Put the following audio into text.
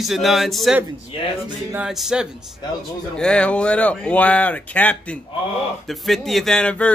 These are 9 sevens. Yes, these are 9 sevens. Yeah, hold that up. Wow, the captain. The 50th anniversary.